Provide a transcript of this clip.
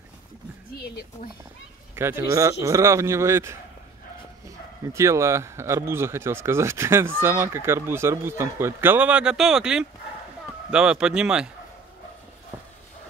В деле, ой. Катя выравнивает тело арбуза, хотел сказать. Сама как арбуз, арбуз там ходит. Голова готова, Клим? Да. Давай, поднимай.